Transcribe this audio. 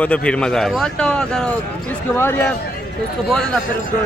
तो फिर मज़ा आएगा। बोलता हूँ अगर किसके बारी है तो उसको बोलना फिर उसको।